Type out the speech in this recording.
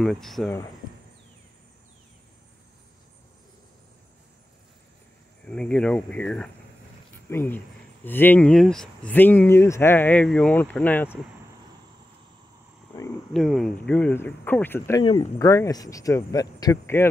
It's let me get over here. These zinnias, however you want to pronounce them. Ain't doing as good as, of course, the damn grass and stuff that took out.